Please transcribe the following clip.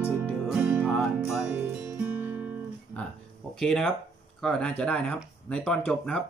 ที่เดินผ่านไป โอเคนะครับ ก็น่าจะได้นะครับ ในตอนจบนะครับ